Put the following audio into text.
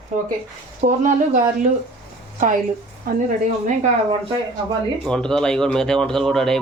Okay, పూర్ణాలు, గారెలు, కాయలు అన్నీ రెడీగా ఉన్నాయి. ఇంకా వంట అవ్వాలి. వంటకాలు అవి కూడా, మిగతా వంటకాలు కూడా రెడీ.